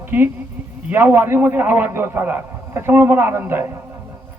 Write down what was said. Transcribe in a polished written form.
की या वारीमध्ये हा वाढदिवस आला, त्याच्यामुळे मला आनंद आहे.